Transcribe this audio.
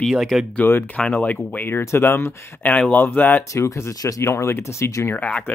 be like a good kind of like waiter to them. And I love that too, because it's just, you don't really get to see Junior act.